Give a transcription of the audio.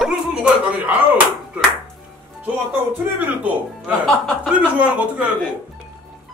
그럼 술 먹어야 당연히. 아유, 진짜. 저 왔다고 트레비를 또. 네. 트레비 좋아하는 거 어떻게 알고?